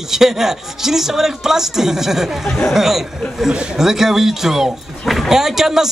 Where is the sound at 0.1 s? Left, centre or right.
Centre.